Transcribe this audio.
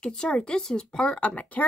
Get started. This is part of my